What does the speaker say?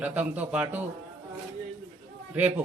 వ్రతంతో పాటు రేపు.